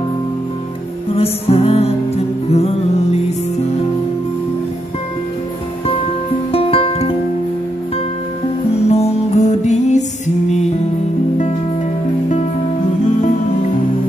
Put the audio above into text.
Resah dan gelisah menunggu di sini.